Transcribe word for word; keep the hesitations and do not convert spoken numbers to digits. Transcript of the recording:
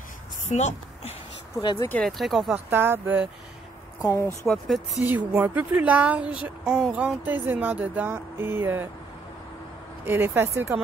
Sinon, je pourrais dire qu'elle est très confortable, qu'on soit petit ou un peu plus large, on rentre aisément dedans et euh, elle est facile quand même.